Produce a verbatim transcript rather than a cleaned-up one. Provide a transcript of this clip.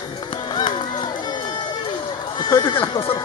Itu kalau kosong.